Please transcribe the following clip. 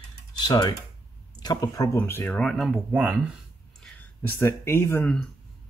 So, a couple of problems here, right? Number one is that even